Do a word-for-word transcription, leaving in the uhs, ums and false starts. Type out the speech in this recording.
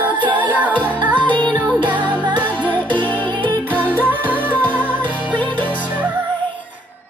けよう。ありのままでいいから。 We can shine.